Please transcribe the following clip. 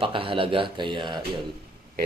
Napakahalaga kaya yun.